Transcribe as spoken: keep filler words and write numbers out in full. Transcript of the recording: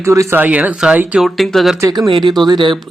സായിയാണ്. സായിക്ക് voting തകർച്ചയൊക്കെ നേരിയ തോതിൽ.